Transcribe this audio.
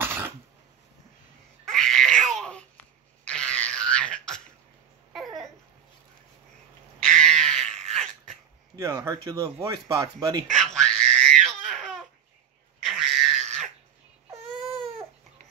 You're gonna hurt your little voice box, buddy.